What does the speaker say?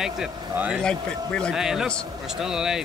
Liked it. We like Aye, look, we're still alive.